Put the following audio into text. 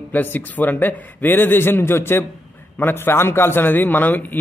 +64 అంటే వేరే దేశం నుంచి వచ్చే మనకు స్పామ్ కాల్స్ అనేది మనం.